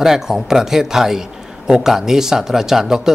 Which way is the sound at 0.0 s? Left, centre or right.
Centre.